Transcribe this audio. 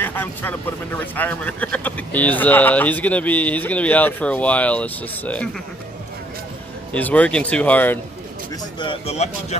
I'm trying to put him into retirement early. He's gonna be out for a while. Let's just say. He's working too hard. This is the lucky.